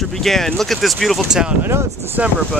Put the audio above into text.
Began. Look at this beautiful town. I know it's December, but.